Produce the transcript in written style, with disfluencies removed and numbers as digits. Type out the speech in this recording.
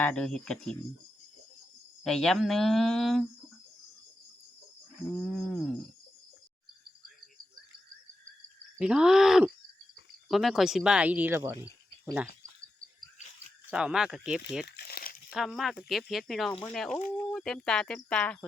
เด้อเห็ดกระถิน ได้ยำหนึ่ง พี่น้อง บ่แม่นข่อยสิบ้าอีหลีแล้วบ่นี่ พุ้นน่ะ เช้ามาก็เก็บเห็ด ค่ำมาก็เก็บเห็ด พี่น้องเบิ่งแหน่ โอ้ย เต็มตา เต็มตา